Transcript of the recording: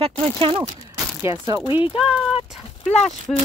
Back to my channel. Guess what we got? Flashfood.